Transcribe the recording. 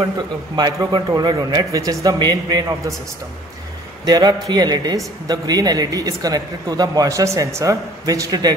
Microcontroller unit, which is the main brain of the system. There are three LEDs. The green LED is connected to the moisture sensor, which detects